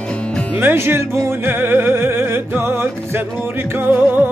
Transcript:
Mejil bûne dak ser lorîka.